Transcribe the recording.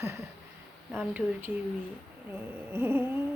นอนดูทีวีนี่